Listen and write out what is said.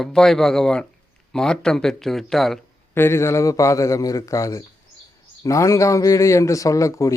செவ்வாய் பகவான் மாற்றம் பெற்றுவிட்டால் பெரிதளவு பாதகம் இருக்காது. நான்காம் வீடு என்று சொல்லக்கூடிய